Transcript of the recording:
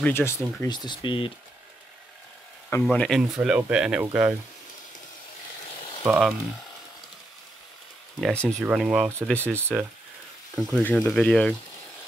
Probably just increase the speed and run it in for a little bit and it will go. But yeah, it seems to be running well. So this is the conclusion of the video.